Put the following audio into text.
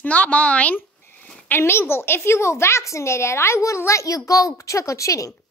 Not mine. And Mingle, if you were vaccinated, I would let you go trick-or-treating.